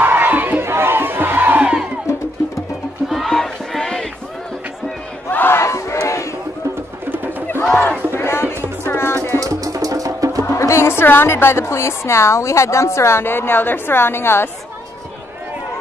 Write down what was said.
We're now being surrounded. We're being surrounded by the police now. We had them surrounded, now they're surrounding us.